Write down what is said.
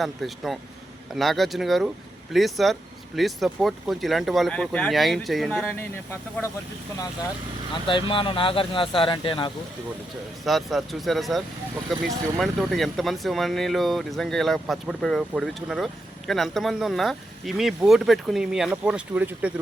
అంత ఇష్టం. నాగార్జున గారు, please sir, please support. కొంచెం ఇలాంటి వాళ్ళకు కూడా కొంచెం న్యాయం చేయండి. నేను పచ్చ కూడా పరిచించుకున్నాను సార్. అంత అభిమానం నాగార్జున సార్ అంటే నాకు. ఇదిగోండి సార్, సార్ చూసారా సార్, ఒక మీ శివమణితోటి ఎంతమంది శివమణిలు నిజంగా ఇలా పచ్చపడి పొడిపించుకున్నారు. కానీ ఎంతమంది ఉన్నా ఈ మీ బోర్డు పెట్టుకుని మీ అన్నపూర్ణ స్టూడియో చుట్టే.